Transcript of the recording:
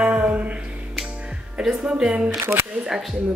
I just moved in. Well, today's actually move